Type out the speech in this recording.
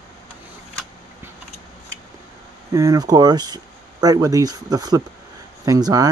And of course, right where the flip things are.